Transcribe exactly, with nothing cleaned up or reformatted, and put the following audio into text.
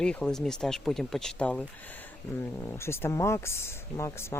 Приїхали з міста, аж потім почитали. М, Щось там Макс, Макс, Макс.